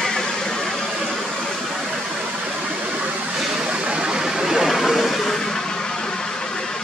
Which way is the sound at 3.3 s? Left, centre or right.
Centre.